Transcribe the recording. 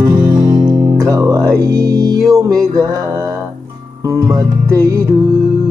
かわいい嫁が待っている。